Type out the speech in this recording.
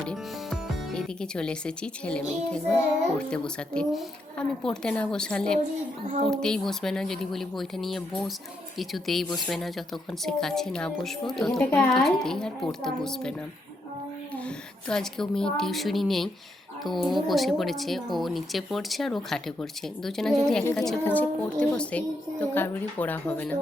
এদিকে চলে এসেছি ছেলে মেয়েকে একবার পড়তে বসাতে। আমি পড়তে না বসালে পড়তেই বসবে না। যদি বলি বইটা নিয়ে বস, কিছুতেই বসবে না। যতক্ষণ সে কাছে না বসবো ততক্ষণ কিছুতেই আর পড়তে বসবে না। তো আজকেও মেয়ে টিউশনি নেই, তো ও বসে পড়েছে। ও নিচে পড়ছে আর ও খাটে পড়ছে। দুজনা যদি এক কাছে কাছে পড়তে বসে তো কারোরই পড়া হবে না।